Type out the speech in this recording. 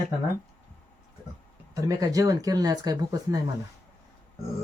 आता ना तर मी काय जेवण केलं नाही आज, काय भूकच नाही मला.